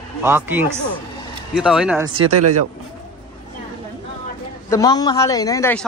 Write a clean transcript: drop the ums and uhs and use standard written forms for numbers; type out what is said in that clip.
Hawking's यो त होइन, सेतै लैजाऊ। त महँगो खाले होइन नि दाइ।